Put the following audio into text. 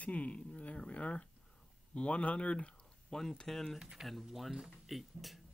There we are. 100, 110, and 1-8.